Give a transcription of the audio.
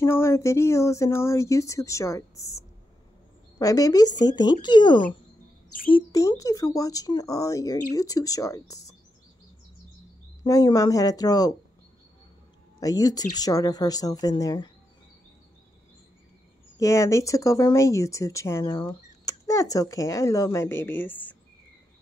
All our videos and all our YouTube shorts. Right, baby? Say thank you. Say thank you for watching all your YouTube shorts. You know your mom had to throw a YouTube short of herself in there. Yeah, they took over my YouTube channel. That's okay. I love my babies.